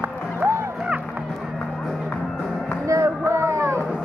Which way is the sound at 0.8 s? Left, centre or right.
Right.